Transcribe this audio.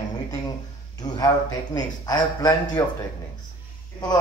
Meeting, do you have techniques? I have plenty of techniques. People